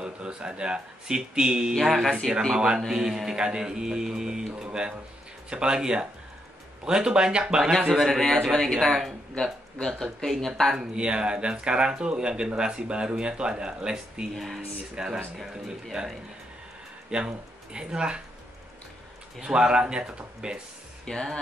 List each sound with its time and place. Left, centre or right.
0.0 s speech: right
1.7 s speech: centre
2.5 s speech: right
5.5 s speech: right
7.9 s speech: centre
8.2 s speech: centre
11.0 s speech: right
14.3 s speech: centre
15.0 s speech: centre
17.1 s speech: centre
19.4 s speech: centre
21.0 s speech: centre